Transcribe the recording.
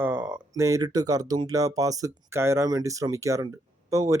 നേരിട്ട് കർദുംഗ്ല പാസ് കയറാൻ വേണ്ടി ശ്രമിക്കാറുണ്ട്. ഇപ്പോൾ.